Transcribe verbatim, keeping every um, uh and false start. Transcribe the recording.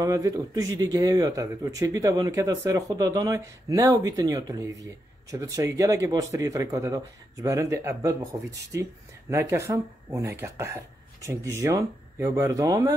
مدوید و تو جی دیگه هیوی تدوید و چه بیت بانو کتا سر خدا دانای نه و بیتن یا تو لیویه چه بیت شگی گلک باشتری طریقه دا جبرند ابد بخوفی تشتی نکه خم و نکه قهر، چونکی جیان یا بردامه.